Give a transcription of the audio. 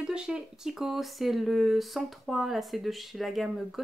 De chez Kiko, c'est le 103, là c'est de chez la gamme.